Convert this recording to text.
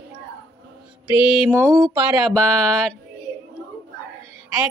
প্রেম পারাবার।